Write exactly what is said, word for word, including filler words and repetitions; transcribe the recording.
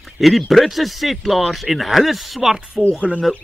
Het die Britse settlers en hulle swart volgelinge.